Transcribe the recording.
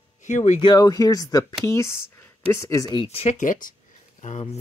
Here we go. Here's the piece. This is a ticket.